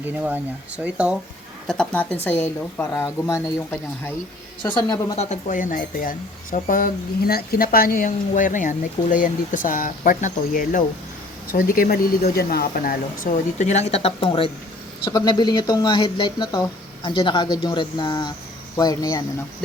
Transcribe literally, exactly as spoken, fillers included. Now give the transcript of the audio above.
Ginawa niya. So ito, tatap natin sa yellow para gumana yung kanyang high. So saan nga ba matatagpuan yan na ito yan? So pag hina- kinapa nyo yung wire na yan, may kulay yan dito sa part na to, yellow. So hindi kayo maliligaw dyan mga kapanalo. So dito nyo lang itatap tong red. So pag nabili nyo tong uh, headlight na to, andyan na kagad yung red na wire na yan. Ano?